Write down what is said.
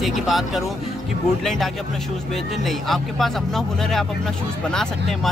की बात करूं कि वुडलैंड आके अपना शूज़ बेचते, नहीं, आपके पास अपना हुनर है, आप अपना शूज़ बना सकते हैं।